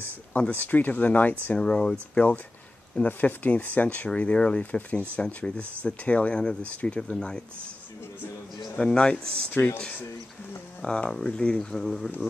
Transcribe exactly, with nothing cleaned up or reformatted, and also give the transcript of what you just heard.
On the Street of the Knights in Rhodes, built in the fifteenth century, the early fifteenth century. This is the tail end of the Street of the Knights. The Knights Street, uh, leading from the